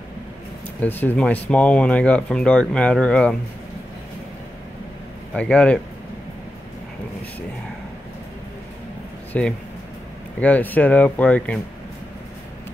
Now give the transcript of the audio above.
This is my small one I got from Dark Matter. I got it, let me see. See, I got it set up where I can